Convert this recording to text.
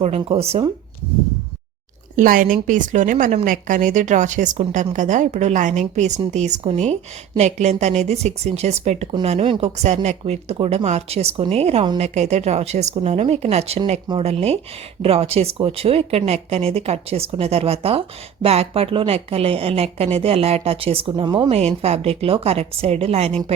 కోసం లైనింగ్ పీస్లోనే మనం నెక్ అనేది డ్రా చేసుకుంటాం కదా. ఇప్పుడు లైనింగ్ పీస్ని తీసుకుని నెక్ లెంత్ అనేది 6 ఇంచెస్ పెట్టుకున్నాను. ఇంకొకసారి నెక్ విడ్త్ కూడా మార్క్ చేసుకుని రౌండ్ నెక్ అయితే డ్రా చేసుకున్నాను. మీకు నచ్చిన నెక్ మోడల్ని డ్రా చేసుకోవచ్చు. ఇక్కడ నెక్ అనేది కట్ చేసుకున్న తర్వాత బ్యాక్ పార్ట్లో నెక్ అనేది ఎలా అటాచ్ చేసుకున్నామో మెయిన్ ఫ్యాబ్రిక్లో correct side lining.